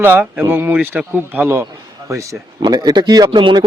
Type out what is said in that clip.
এবং মরিচটা খুব ভালো হয়েছে। মানে এটা কি আপনি মনে